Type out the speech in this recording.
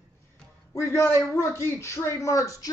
We've got a rookie trademarks.